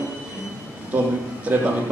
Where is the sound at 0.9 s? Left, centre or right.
Right.